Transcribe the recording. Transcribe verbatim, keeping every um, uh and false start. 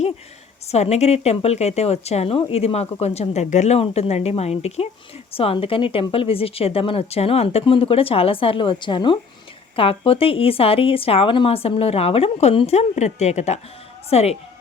స్వర్ణగిరి టెంపుల్కి అయితే వచ్చాను. ఇది మాకు కొంచెం దగ్గరలో ఉంటుందండి మా ఇంటికి. సో అందుకని టెంపుల్ విజిట్ చేద్దామని వచ్చాను. అంతకుముందు కూడా చాలాసార్లు వచ్చాను. కాకపోతే ఈసారి శ్రావణ మాసంలో రావడం కొంచెం ప్రత్యేకత. సరే.